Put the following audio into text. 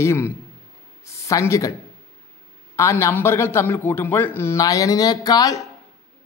സംഖ്യകൾ, ആ നമ്പറുകൾ തമ്മിൽ കൂട്ടുമ്പോൾ 9നേക്കാൾ.